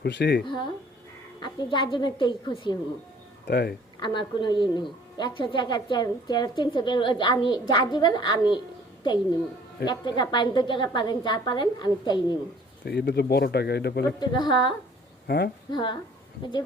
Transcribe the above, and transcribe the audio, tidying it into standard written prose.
খুশি? হ্যাঁ, আপনি যা দেবেন তাই খুশি হব। তাই? আমার কোনো ইয়ে নেই। 100 টাকা, 300 টাকা, আমি যা দিবেন আমি তাই নেব। 1 টাকা পারেন, 2 টাকা পারেন, যা পারেন আমি তাই নেব। তো এটা তো বড় টাকা, এটা পেলে। টাকা, হ্যাঁ। হ্যাঁ। হ্যাঁ।